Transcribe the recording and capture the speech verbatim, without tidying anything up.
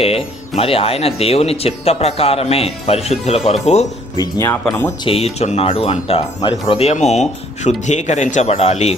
మరి ఆయన దేవుని చిత్త ప్రకారమే పరిశుద్ధుల కొరకు విజ్ఞాపనము చేయుచున్నాడు అంట. మరి హృదయము శుద్ధీకరించబడాలి.